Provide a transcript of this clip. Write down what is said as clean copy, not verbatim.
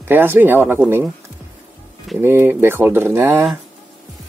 Kayak aslinya warna kuning. Ini back holdernya.